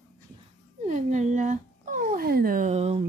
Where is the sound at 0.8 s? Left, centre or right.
Right.